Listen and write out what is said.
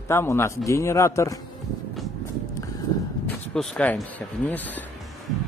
Там у нас генератор. Спускаемся вниз.